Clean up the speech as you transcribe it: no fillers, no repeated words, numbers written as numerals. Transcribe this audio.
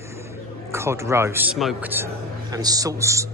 Cod roe, smoked and salt.